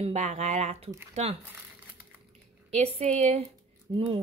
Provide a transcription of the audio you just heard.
Bagay la tout tan. Eseye nou.